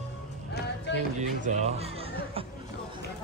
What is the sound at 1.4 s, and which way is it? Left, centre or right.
Speech, right.